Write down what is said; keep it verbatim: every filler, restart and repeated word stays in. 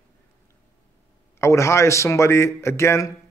I would hire somebody again.